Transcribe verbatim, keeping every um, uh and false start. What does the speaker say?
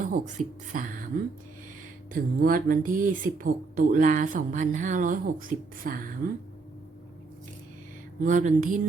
หกสิบสาม ถึงงวดวันที่ สิบหก ตุลา สองพันห้าร้อยหกสิบสาม งวดวันที่